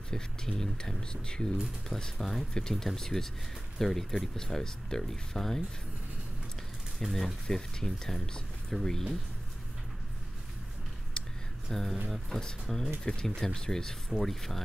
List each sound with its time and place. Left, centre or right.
0.1 s speech: centre
7.0 s speech: centre
11.2 s a sound: centre
11.7 s speech: centre
13.0 s speech: left